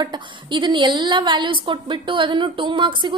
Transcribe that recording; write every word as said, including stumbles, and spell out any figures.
But ಇದನ್ನ ಎಲ್ಲ values ಕೊಟ್ಬಿಟ್ಟು ಅದನ್ನು ಟೂ ಮಾರ್ಕ್ಸಿಗೂ.